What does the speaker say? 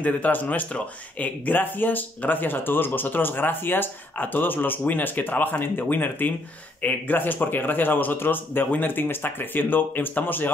De detrás nuestro. Gracias, gracias a todos vosotros, gracias a todos los winners que trabajan en The Winner Team. Gracias porque gracias a vosotros The Winner Team está creciendo, estamos llegando.